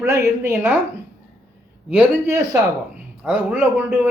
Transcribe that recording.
இப்படிலாம் இருந்தீங்கன்னா எரிஞ்சே சாவும். அதை உள்ளே கொண்டு.